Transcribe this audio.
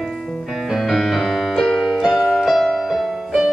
(no speech)